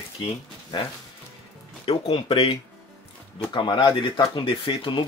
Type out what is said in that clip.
King, né? Eu comprei do camarada, ele tá com defeito no